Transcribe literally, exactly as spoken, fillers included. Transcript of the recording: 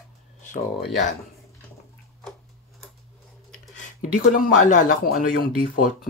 So, yan. Hindi ko lang maalala kung ano yung default.